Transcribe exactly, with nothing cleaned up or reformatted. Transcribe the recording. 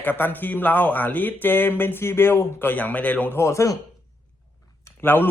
กัปตันทีมเราอ่าลีดเจมเบนชีเบลก็ยังไม่ได้ลงโทษ ซึ่ง เรา